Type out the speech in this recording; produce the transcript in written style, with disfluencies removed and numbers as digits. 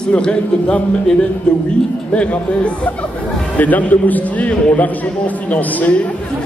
Le règne de Dame Hélène de Huy, mère abbesse. Les Dames de Moustiers ont largement financé.